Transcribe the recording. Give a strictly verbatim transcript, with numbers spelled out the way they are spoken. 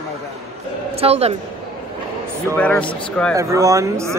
Tell them. You better subscribe. Everyone.